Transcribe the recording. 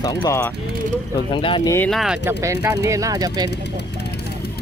สองบ่อ ส่วนทางด้านนี้น่าจะเป็นด้านนี้น่าจะเป็น